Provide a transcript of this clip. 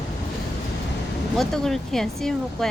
뭐 또 그렇게 열심히 볼 거야?